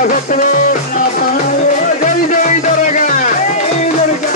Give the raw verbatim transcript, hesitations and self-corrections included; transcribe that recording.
జై జై దుర్గా.